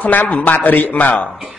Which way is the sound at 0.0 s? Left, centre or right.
Left.